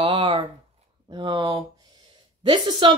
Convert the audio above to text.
Oh, this is something.